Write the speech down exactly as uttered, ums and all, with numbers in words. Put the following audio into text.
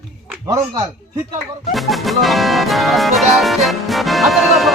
গরমকাল, শীতকাল, গরম।